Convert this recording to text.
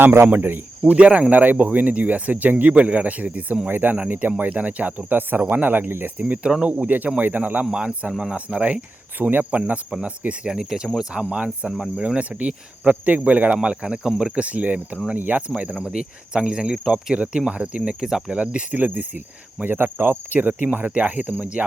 राम राम मंडळी, उद्या रंगणार आहे भव्य दिव्य असं जंगी बैलगाडा शर्यतीचं मैदान आणि त्या मैदानाची आतुरता सर्वांना लागलेली असते. मित्रांनो, उद्याच्या मैदानाला मान सन्मान असणार आहे सोन्या 50-50 केसरी आणि त्याच्यामुळेच हा मान सन्मान मिळवण्यासाठी प्रत्येक बैलगाडा मालकानं कंबर कसलेली आहे मित्रांनो. आणि याच मैदानामध्ये चांगली चांगली टॉपची रती महारथी नक्कीच आपल्याला दिसतीलच दिसतील. म्हणजे आता टॉपचे रती महारथी आहेत म्हणजे.